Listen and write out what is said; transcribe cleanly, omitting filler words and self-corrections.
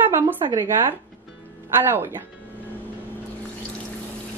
Vamos a agregar a la olla.